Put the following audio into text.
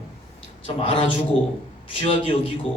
참 알아주고 귀하게 여기고.